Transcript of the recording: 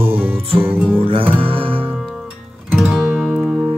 空。